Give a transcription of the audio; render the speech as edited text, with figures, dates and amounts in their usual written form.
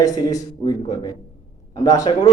Series win করবে, আমরা আশা করব।